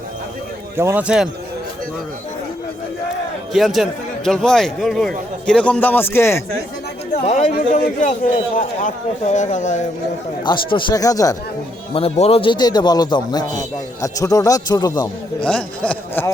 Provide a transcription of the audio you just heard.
কেমন আছেন? কি আনছেন? জলপাই? কিরকম দাম আজকে? 800 1000। মানে বড় যেটা এটা ভালো দাম নাকি? আর ছোটটা ছোট দাম। হ্যাঁ।